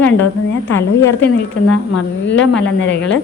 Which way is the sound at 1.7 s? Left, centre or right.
Left.